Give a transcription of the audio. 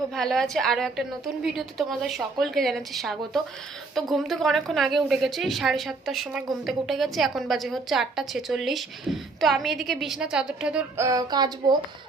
ভালো আছে। আরও একটা নতুন ভিডিওতে তোমাদের সকলকে জানাচ্ছি স্বাগত। তো ঘুম থেকে অনেকক্ষণ আগে উঠে গেছি, 7:30টার সময় ঘুম থেকে উঠে গেছি। এখন বাজে হচ্ছে 8:46। তো আমি এদিকে বিছনা চাদর টাদর কাচবো।